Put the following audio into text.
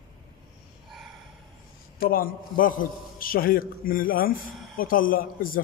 طبعا باخد الشهيق من الأنف واطلع الزفير.